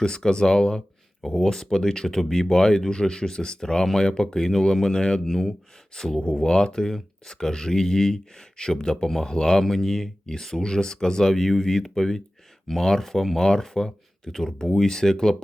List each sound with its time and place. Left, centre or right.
0.0 s speech: centre